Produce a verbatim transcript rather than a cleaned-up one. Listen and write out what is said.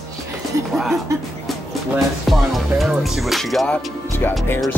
Wow. Last final pair. Let's see what she got. She got Airs.